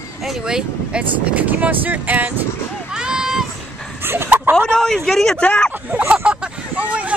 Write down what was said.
Anyway, it's the Cookie Monster and... Oh no, he's getting attacked! Oh my god.